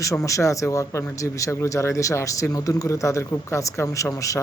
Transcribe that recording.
সমস্যা আছে work permit যে বিষয়গুলো, যারা দেশে আসছে নতুন করে তাদের খুব কাজ কাম সমস্যা।